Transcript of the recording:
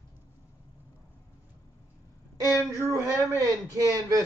Andrew Hammond canvas.